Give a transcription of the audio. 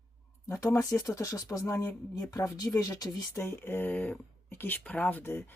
Natomiast jest to też rozpoznanie nieprawdziwej, rzeczywistej jakiejś prawdy.